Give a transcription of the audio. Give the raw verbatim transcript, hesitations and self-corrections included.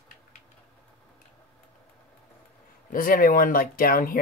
There's gonna be one like down here.